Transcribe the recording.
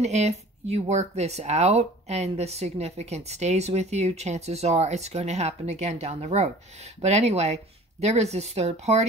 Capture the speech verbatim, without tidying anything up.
If you work this out and the significant stays with you, chances are it's going to happen again down the road. But anyway, there is this third party.